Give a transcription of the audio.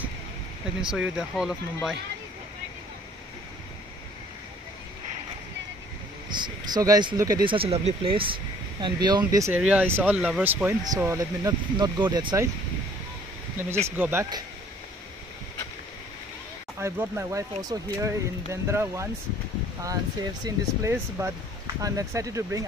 Let me show you the whole of Mumbai. So guys, look at this, such a lovely place, and beyond this area is all lovers point. So let me not go that side. Let me just go back. I brought my wife also here in Bandra once, and she have seen this place, but I'm excited to bring